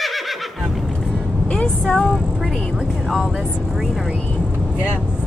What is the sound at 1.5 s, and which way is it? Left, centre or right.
Speech, centre.